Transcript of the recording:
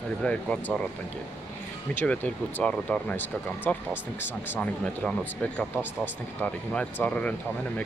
Վրա երկու հատ ծառ է տնկել։ Մինչև այդ երկու ծառը դառնա իսկական ծառ, 15, 20, 25 մետրանոց, պետք է 10-15 տարի։ Հիմա այդ ծառերը ընդամենը